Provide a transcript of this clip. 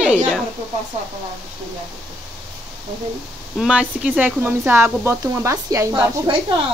E agora pra eu passar pra lá, questão de água. Tá vendo? Mas se quiser economizar água, bota uma bacia aí embaixo. Pra aproveitar.